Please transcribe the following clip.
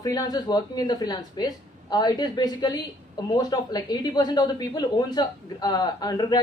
Freelancers working in the freelance space, it is basically most of like 80% of the people owns a undergraduate.